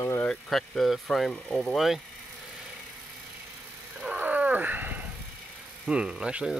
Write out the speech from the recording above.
I'm going to crack the frame all the way. Actually.